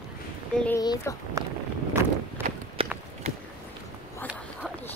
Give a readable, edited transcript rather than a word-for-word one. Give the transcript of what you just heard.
Let's go.